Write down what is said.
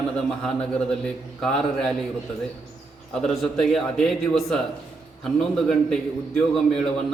ಮಹಾನಗರದಲ್ಲಿ car rally ಇರುತ್ತದೆ. ಅದರ ಜೊತೆಗೆ ಅದೇ ದಿವಸ 11 ಗಂಟೆಗೆ ಉದ್ಯೋಗ ಮೇಳವನ್ನು.